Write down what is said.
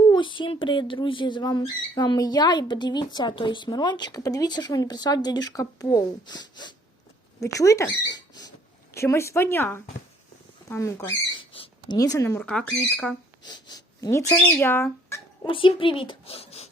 Усім привіт, друзі, з вами я, і подивіться, то есть Мирончик, і подивіться, що мені прислав дядюшка Пол. Ви чуєте? Чимось воня. А ну-ка. Ні, це не мурка квітка. Ні, це не я. Усім привіт.